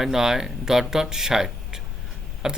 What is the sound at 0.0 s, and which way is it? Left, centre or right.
Speech, centre.